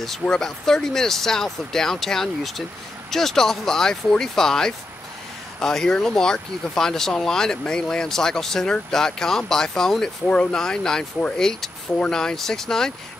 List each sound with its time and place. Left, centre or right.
0.2 s speech: centre
10.2 s speech: centre